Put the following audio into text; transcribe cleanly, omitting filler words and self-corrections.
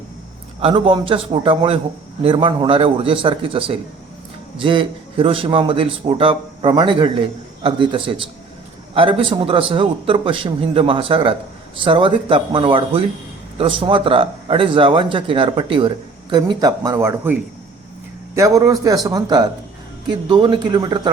अणुबॉम्बच्या स्फोटामुळे निर्माण होणाऱ्या ऊर्जेसारखीच असेल, जे हिरोशिमामधील स्फोटाप्रमाणे घडले अगदी तसेच. अरबी समुद्रासह उत्तर पश्चिम हिंद महासागरात सर्वाधिक तापमान वाढ होईल, तर सुमात्रा आणि जावांच्या किनारपट्टीवर कमी तापमान वाढ होईल. त्याबरोबरच ते असं म्हणतात की 2 किलोमीटर.